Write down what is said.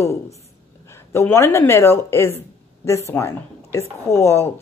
The one in the middle is this one. It's called